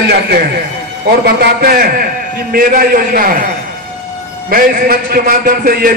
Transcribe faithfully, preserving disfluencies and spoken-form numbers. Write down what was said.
जाते हैं और बताते हैं कि मेरा योजना है। मैं इस मंच के माध्यम से ये।